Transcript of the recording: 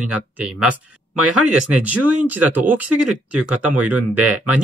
になっています。やはりですね、10インチだと大きすぎるっていう方もいるんで、